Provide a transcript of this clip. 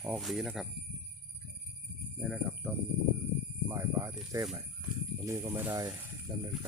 ออกดีนะครับ นี่นะครับต้นไม้ป่าที่เซฟไว้ตรงนี้ก็ไม่ได้ดำเนินการ